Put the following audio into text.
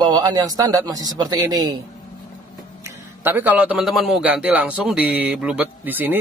Bawaan yang standar masih seperti ini. Tapi kalau teman-teman mau ganti langsung di Bluebird di sini